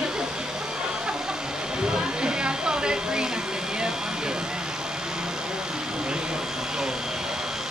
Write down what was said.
Yeah, I saw that green. I said, yep, I'm getting that. They start controlling that.